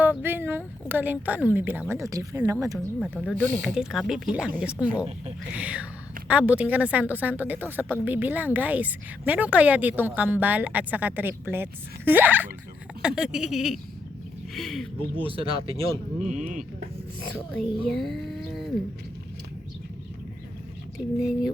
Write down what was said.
Grabe, no? Galing. Paano may bilang? 1, 2, 3, 4, 9, 1, 2, 2, 2, kabibilang. Diyos ko po. Abutin ka na santo-santo dito sa pagbibilang, guys. Meron kaya ditong kambal at saka triplets? Bubuhusan natin yon. So, ayan. Tignan niyo.